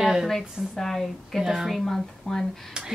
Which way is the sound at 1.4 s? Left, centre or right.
Centre.